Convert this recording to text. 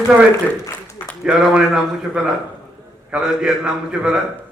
হয়েছে জিয়াউর রহমানের নাম মুছে ফেলার, খালেদা জিয়ার নাম মুছে ফেলার।